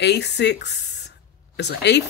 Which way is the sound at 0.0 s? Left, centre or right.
Left.